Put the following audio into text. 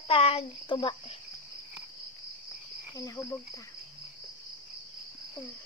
Tag tuba. Kay nahubog ta.